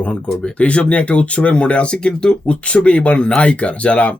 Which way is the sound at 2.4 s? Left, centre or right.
Left.